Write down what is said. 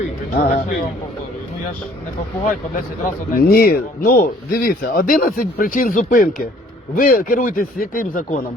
Ага. Так що я вам повторюю. Ну я ж не попугай, по 10 разів одне. Ні, ну дивіться, 11 причин зупинки. Ви керуєтесь яким законом?